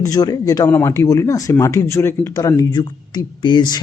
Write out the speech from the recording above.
জোরে, যেটা আমরা মাটি বলি না, সে মাটির জোরে কিন্তু তারা নিযুক্তি পেয়েছে।